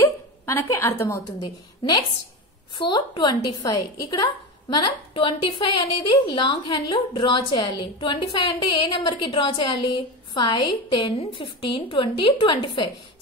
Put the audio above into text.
మనకి అర్థమవుతుంది. నెక్స్ట్ 425. ఇక్కడ మనం 25 అనేది లాంగ్ హ్యాండ్ లో డ్రా చేయాలి. 25 అంటే ఏ నెంబర్ కి డ్రా చేయాలి? 5, 10, 15, 20, 25.